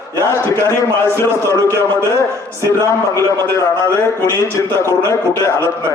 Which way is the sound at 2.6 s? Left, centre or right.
Left.